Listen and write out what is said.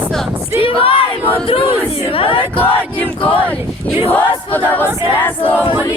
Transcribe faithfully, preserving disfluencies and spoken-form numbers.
Співаймо, друзі, великоднім колі і Господа Воскреслого молі.